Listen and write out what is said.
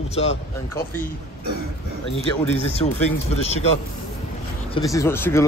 Water and coffee, and you get all these little things for the sugar. So this is what sugar looks